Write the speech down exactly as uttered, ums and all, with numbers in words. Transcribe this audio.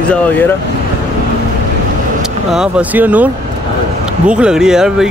Pizza वगैरह। हाँ फसी और नूर, भूख लग रही है यार भाई।